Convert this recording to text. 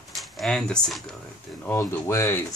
And the cigarette, and all the way.